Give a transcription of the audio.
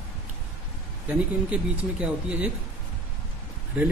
यानी कि उनके बीच में क्या होती है, एक।